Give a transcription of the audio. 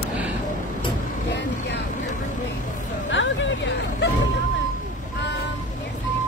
And yeah, we're roommates, so. Okay, yeah.